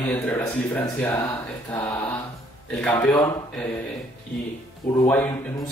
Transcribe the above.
Entre Brasil y Francia está el campeón y Uruguay en un